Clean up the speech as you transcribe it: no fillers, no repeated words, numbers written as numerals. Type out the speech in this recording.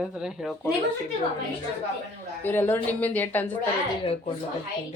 ಹೇಳ್ಕೊಡ್ಲತ್ತೀನಿ. ಇವರೆಲ್ಲರೂ ನಿಮ್ಮಿಂದ ಎಷ್ಟು ಅನ್ಸುತ್ತಾರೆ ಅದು ಹೇಳ್ಕೊಡ್ಲತ್ತೀನಿ.